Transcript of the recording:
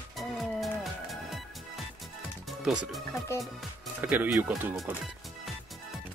どうする？かける。かける。いいよか、どうぞかけて。